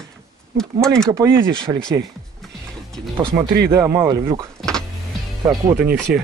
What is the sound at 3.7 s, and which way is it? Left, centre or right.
Speech, centre.